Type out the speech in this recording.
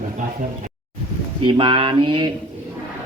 Makassar. Imāni.